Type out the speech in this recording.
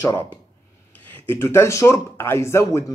شراب. التوتال شرب هيزود.